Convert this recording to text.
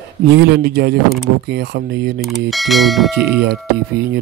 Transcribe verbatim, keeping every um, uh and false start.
Ñi ngi leen di jaajëfal, mbokk yi nga xam ne yéen a ñuy teewlu ci I A T V. Ñu.